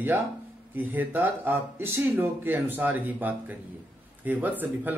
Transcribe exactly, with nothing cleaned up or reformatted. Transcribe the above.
दिया कि हे तात, आप इसी लोक के अनुसार ही बात करिए। हे वत्स, विफल।